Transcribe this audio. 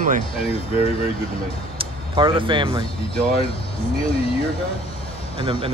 And he was very, very good to me. Part of the family. He died nearly a year ago. And